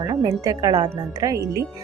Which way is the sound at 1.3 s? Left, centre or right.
Right.